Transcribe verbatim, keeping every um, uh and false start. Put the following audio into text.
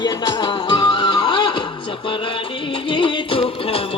చెప్పరాని ఈ దుఃఖము.